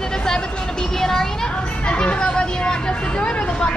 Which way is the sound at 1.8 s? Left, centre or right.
Left.